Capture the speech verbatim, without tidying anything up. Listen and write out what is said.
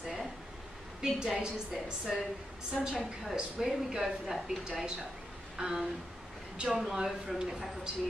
There. Big data's there. So Sunshine Coast, where do we go for that big data? Um, John Lowe from the Faculty